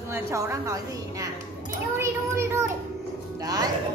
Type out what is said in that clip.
Cháu đang nói gì nè? Đấy.